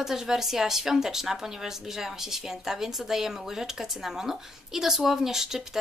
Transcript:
To też wersja świąteczna, ponieważ zbliżają się święta, więc dodajemy łyżeczkę cynamonu i dosłownie szczyptę